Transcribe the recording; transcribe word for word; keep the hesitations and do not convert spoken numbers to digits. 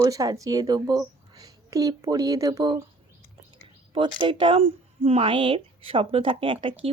সাজিয়ে দেবো, ক্লিপ পরিয়ে দেবো। প্রত্যেকটা মায়ের স্বপ্ন থাকে একটা কি।